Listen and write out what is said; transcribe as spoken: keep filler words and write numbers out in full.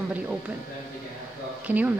Somebody open. Can you imagine?